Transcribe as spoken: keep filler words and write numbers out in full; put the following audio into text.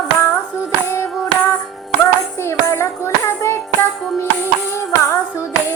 వాసుదేవుడా, వట్టి వళకుల బెట్టకుమీ వాసుదేవుడా.